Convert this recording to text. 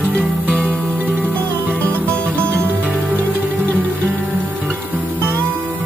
(no speech)